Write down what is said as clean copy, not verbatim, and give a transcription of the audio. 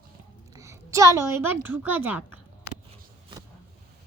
চলো এবার ঢুকা যাক।